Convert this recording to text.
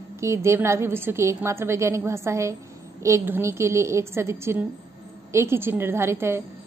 कि देवनागरी विश्व की एकमात्र वैज्ञानिक भाषा है। एक ध्वनि के लिए एक से अधिक चिन्ह, एक ही चिन्ह निर्धारित है।